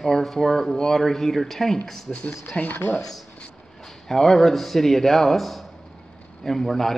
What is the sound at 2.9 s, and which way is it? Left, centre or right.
Speech, centre.